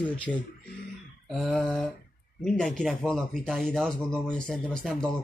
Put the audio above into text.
Mindenkinek vannak vitái, de azt gondolom, hogy szerintem ezt nem dalok.